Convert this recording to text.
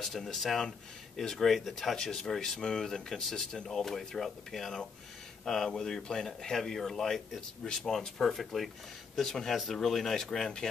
And the sound is great. The touch is very smooth and consistent all the way throughout the piano. Whether you're playing it heavy or light, it responds perfectly. This one has the really nice grand piano.